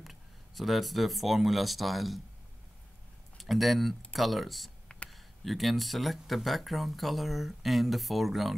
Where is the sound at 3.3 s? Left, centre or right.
Centre.